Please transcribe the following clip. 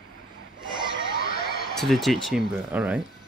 To the Jade Chamber, alright.